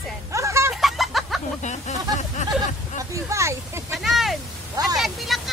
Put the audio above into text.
Patibay. Panan! Ate, agbilang ka.